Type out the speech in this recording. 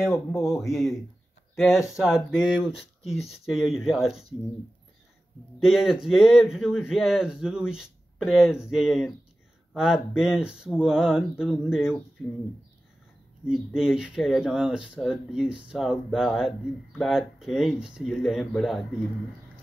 Eu morrer, peço a Deus que seja assim. Desejo Jesus presente, abençoando meu fim. E deixa herança de saudade para quem se lembrar de mim.